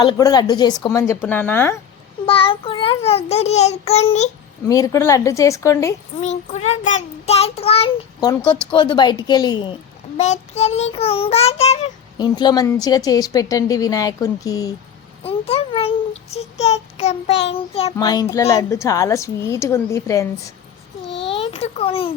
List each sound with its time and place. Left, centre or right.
0.0 s child singing: centre
2.2 s child singing: left
4.7 s child singing: centre
6.2 s child singing: left
15.2 s a child's voice: left
17.9 s child singing: centre
21.2 s a sound: left